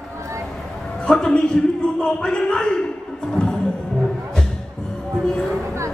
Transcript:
เขาจะมีชีวิตอยู่ต่อไปยังไง